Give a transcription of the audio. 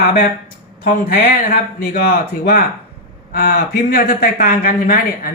แบบทองแท้นะครับ นี่ก็ถือว่า พิมพ์เนี่ยจะแตกต่างกันเห็นไหมเนี่ย